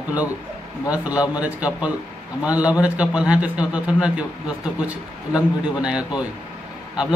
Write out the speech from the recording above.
आप लोग बस love marriage couple, हमारा love marriage couple है तो इसका मतलब थोड़ा ना कि दोस्तों कुछ उलंग वीडियो बनाएगा कोई। आप लोग।